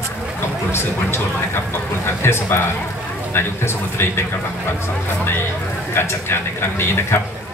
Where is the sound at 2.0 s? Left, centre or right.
Left.